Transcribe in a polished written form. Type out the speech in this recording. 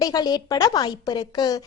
ஏற்பட வாய்ப்பு இருக்கு.